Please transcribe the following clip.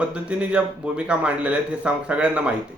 पद्धतीने ज्या भूमिका मांडलेल्या आहेत हे सगळ्यांना माहिती आहे.